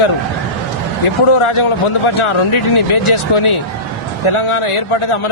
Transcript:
ఎప్పుడూ రాజ్యాంగంలో పొందుపరిచిన ఆ రెండింటిని బేస్ చేసుకొని తెలంగాణ ఏర్పడ్డది.